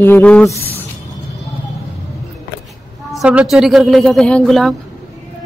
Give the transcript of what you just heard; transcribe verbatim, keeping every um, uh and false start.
ये रोज सब लोग चोरी करके ले जाते हैं गुलाब।